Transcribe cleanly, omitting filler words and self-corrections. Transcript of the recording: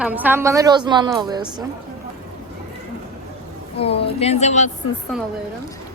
Tamam, sen bana Rossmann'dan alıyorsun. Oo, Denzel Watsons'tan alıyorum.